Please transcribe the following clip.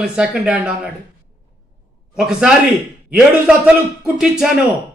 Second hand అన్నాడు. ఒకసారి 7 జతలు కుట్టించాను.